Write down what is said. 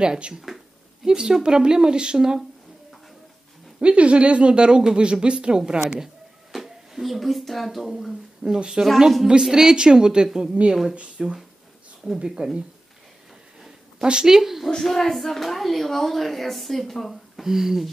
Прячем. И все, проблема решена. Видишь, железную дорогу вы же быстро убрали. Не быстро, а долго. Но все равно быстрее, чем вот эту мелочь всю с кубиками. Пошли. В прошлый раз забрали, Лаура рассыпала.